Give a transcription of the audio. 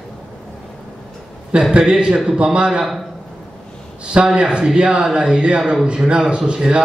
La experiencia tupamara sale afiliada a la idea revolucionaria de la sociedad.